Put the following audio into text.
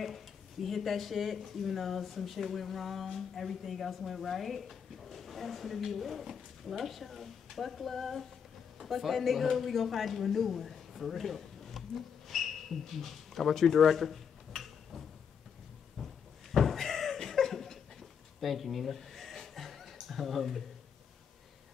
We hit that shit, even though some shit went wrong, everything else went right. That's gonna be lit. Love show. Fuck love. Fuck that nigga. Love. We gonna find you a new one. For real. How about you, director? Thank you, Nina.